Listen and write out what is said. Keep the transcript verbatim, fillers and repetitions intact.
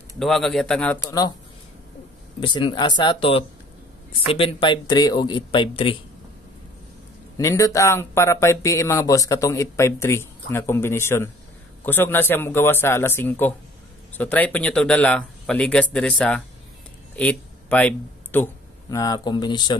Duha nga giatang nato, no. Bisin asa ato seven five three og eight five three. Nindot ang para five P M mga boss katong eight five three nga kombinasyon. Kusog na siya mogawa sa alas singko. So try pa nyo to dala paligas diri sa eight five two nga kombinasyon.